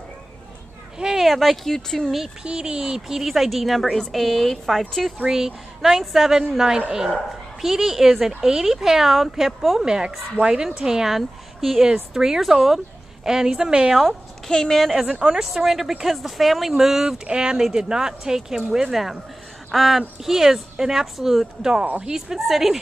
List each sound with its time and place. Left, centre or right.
0.9 s a sound: centre
1.2 s speech: centre
2.4 s a woman's voice: right; by 5.1 s centre
5.2 s a woman's voice: centre
9.8 s a woman's voice: right
14.5 s a woman's voice: centre
15.0 s speech: centre
15.4 s speech: centre
17.3 s a woman's voice: centre